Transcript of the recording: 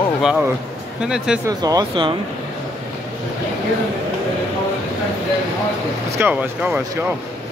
Oh wow, Fanatiz is awesome. Let's go, let's go, let's go.